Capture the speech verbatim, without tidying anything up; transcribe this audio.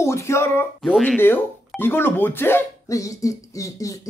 어떻게 알아? 영인데요? 이걸로 못 재? 근데 이, 이, 이, 이,